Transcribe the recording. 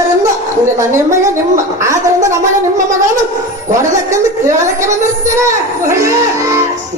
ಆದ್ದರಿಂದ ನಮಗೆ ನಿಮ್ಮ ಮಗಳನ್ನು ಕೊಡದಕ್ಕೆಂದು ಕೇಳಲಿಕ್ಕೆ ಬಂದಿರ್ತೇನೆ.